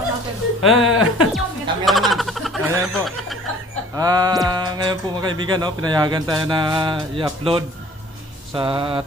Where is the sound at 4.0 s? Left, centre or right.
Centre.